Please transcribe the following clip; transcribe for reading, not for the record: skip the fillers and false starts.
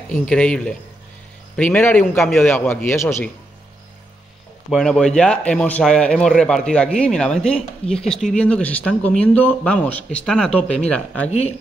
Increíble. Primero haré un cambio de agua aquí, eso sí. Bueno, pues ya hemos repartido aquí, mira, vete. Y es que estoy viendo que se están comiendo, vamos, están a tope. Mira, aquí.